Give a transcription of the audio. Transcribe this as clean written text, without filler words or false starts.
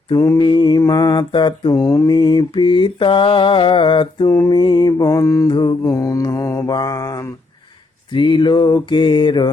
তুমি মাতা তুমি পিতা তুমি বন্ধু গুণবান, ত্রিলোকের।